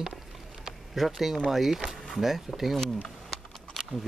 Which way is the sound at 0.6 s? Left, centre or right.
Centre.